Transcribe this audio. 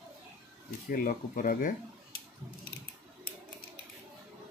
देखिए लॉक ऊपर आ गए।